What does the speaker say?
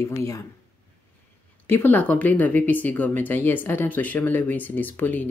Even yam. People are complaining of APC government, and yes, Adams Oshiomhole wins in his polling.